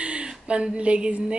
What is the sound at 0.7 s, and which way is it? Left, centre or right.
Speech, right.